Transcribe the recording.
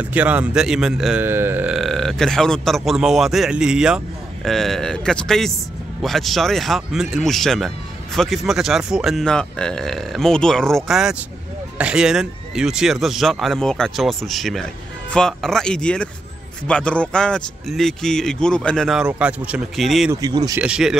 الكرام، دائما كنحاولوا نطرقوا المواضيع اللي هي كتقيس واحد الشريحة من المجتمع. فكيف ما كتعرفوا ان موضوع الرقاة أحيانا يثير ضجه على مواقع التواصل الاجتماعي. فالراي ديالك في بعض الرقاة اللي كيقولوا بأننا رقاة متمكنين وكيقولوا شي أشياء اللي